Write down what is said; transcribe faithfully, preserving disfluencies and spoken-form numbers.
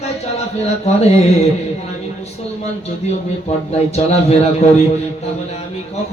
চলাফেরা করে, আর আমি মুসলমান যদিও বেপর্দায় চলাফেরা করি, তাহলে আমি কখন।